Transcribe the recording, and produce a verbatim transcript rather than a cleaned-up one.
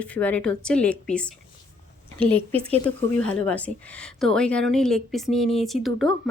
Favourite হচ্ছে leg piece. Leg piece খেতে খুবই ভালোবাসে, তো ওই কারণেই লেগ পিস নিয়ে নিয়েছি দুটো।